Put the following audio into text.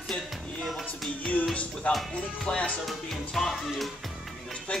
Kit be able to be used without any class ever being taught to you. You can just pick